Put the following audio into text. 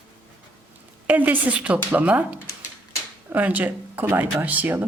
Eldesiz toplama. Önce kolay başlayalım.